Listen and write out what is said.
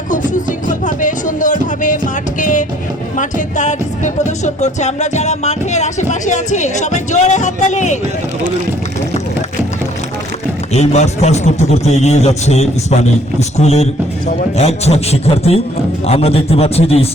খুব সুশৃঙ্খলভাবে সুন্দরভাবে মাঠে তারা ডিসপ্লে প্রদর্শন করছে। আমরা যারা মাঠের আশেপাশে আছি সবাই জোরে হাততালি। এই মার্চ পাস করতে করতে এগিয়ে যাচ্ছে ইস্পাহানি স্কুলের এক ঝাঁক শিক্ষার্থী। আমরা দেখতে পাচ্ছি যে।